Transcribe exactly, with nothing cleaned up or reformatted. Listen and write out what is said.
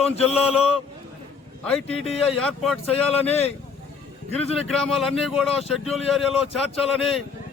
జిల్లాలో ఐటీడీఏ ఏర్పాటు చేయాలని, గిరిజన గ్రామాలన్నీ కూడా షెడ్యూల్ ఏరియాలో చేర్చాలని.